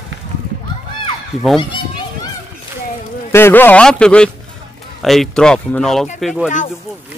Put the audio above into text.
E vamos. Pegou, ó, pegou. Aí, tropa, o menor logo pegou ali e devolveu.